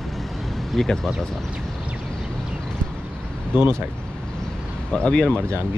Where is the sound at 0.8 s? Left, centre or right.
Centre.